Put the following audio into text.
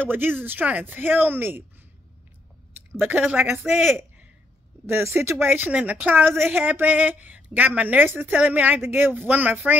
What Jesus is trying to tell me. Because like I said, the situation in the closet happened. Got my nurses telling me I have to give one of my friends.